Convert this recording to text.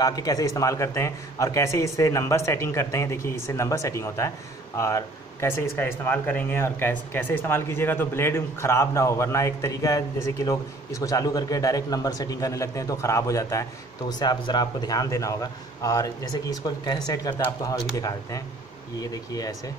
के कैसे इस्तेमाल करते हैं और कैसे इससे नंबर सेटिंग करते हैं। देखिए इससे नंबर सेटिंग होता है और कैसे इसका इस्तेमाल करेंगे और कैसे इस्तेमाल कीजिएगा तो ब्लेड ख़राब ना हो, वरना एक तरीका है जैसे कि लोग इसको चालू करके direct number setting करने लगते हैं तो ख़राब हो जाता है, तो उससे आप ज़रा आपको ध्यान देना होगा। और जैसे कि इसको कैसे सेट करते हैं आपको हम अभी दिखा देते हैं। ये देखिए ऐसे।